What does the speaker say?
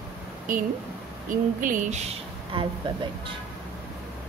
In English alphabet.